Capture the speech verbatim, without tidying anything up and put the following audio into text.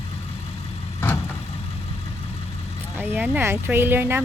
Ayan na, ang trailer namin.